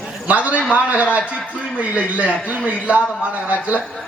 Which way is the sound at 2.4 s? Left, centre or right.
Right.